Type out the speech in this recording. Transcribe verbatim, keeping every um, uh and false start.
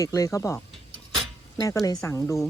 ๆเลยเขาบอก แม่ก็เลยสั่งดู